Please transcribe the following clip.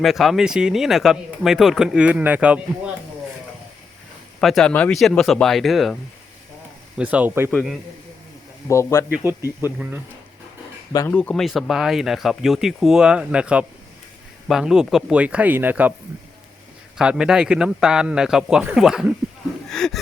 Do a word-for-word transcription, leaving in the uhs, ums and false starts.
แม่ขาวแม่ชีนี้นะครับ ไม่โทษคนอื่นนะครับ พระอาจารย์มหาวิเชียรบ่สบายเด้อ มื้อเช้าไปเพิ่ง บอกวัดอยู่กุฏิเพิ่นหุ่นนะ บางรูปก็ไม่สบายนะครับ อยู่ที่ครัวนะครับ บางรูปก็ป่วยไข้นะครับ ขาดไม่ได้คือน้ำตาลนะครับ ความหวาน